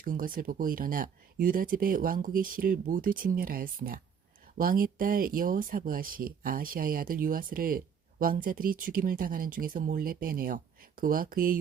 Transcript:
죽은 것을 보고 일어나 유다 집의 왕국의 씨를 모두 진멸하였으나 왕의 딸 여호사브앗이 아하시야의 아들 요아스를 왕자들이 죽임을 당하는 중에서 몰래 빼내어 그와 그의